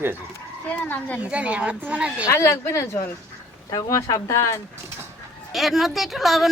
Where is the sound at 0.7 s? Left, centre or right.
Left.